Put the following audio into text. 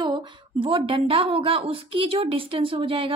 वो डंडा होगा उसकी जो डिस्टेंस हो जाएगा।